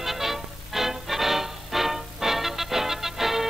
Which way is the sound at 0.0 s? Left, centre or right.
Centre.